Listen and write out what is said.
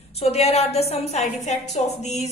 So there are the some side effects of these.